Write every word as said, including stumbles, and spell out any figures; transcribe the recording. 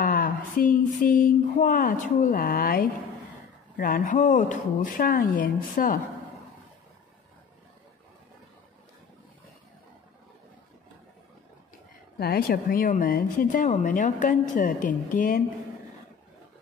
星星画出来，然后涂上颜色。来，小朋友们，现在我们要跟着点点。